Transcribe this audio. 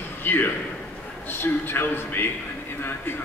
Year. Sue tells me, and in a